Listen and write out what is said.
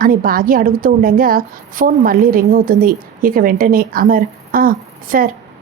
అని బాగి అడుగుతూ ఉండగా ఫోన్ మళ్ళీ రింగ్ అవుతుంది. ఇక వెంటనే అమర్, సార్.